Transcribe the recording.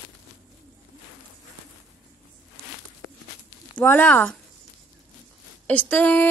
Voilà. Este.